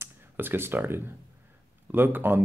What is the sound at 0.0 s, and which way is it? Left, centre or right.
Speech, right.